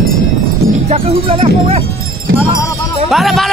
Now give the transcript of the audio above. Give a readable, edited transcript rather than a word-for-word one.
Para, para.